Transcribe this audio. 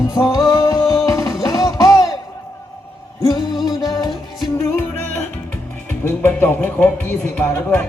สองยาวไป รู้นะฉันรู้นะ เพิ่งบรรจบให้ครบ 20 บาทแล้วด้วย